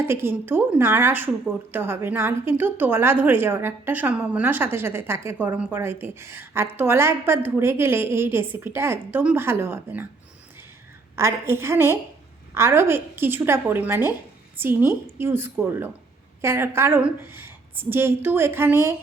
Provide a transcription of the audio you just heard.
কিন্তু নাড়া শুরু করতে হবে, নাহলে কিন্তু তলা ধরে যাওয়ার একটা সম্ভাবনা সাথে সাথে থাকে গরম কড়াইতে। আর তলা একবার ধরে গেলে এই রেসিপিটা একদম ভালো হবে না। আর এখানে আরও কিছুটা পরিমাণে চিনি ইউজ করলো, কারণ যেহেতু এখানে।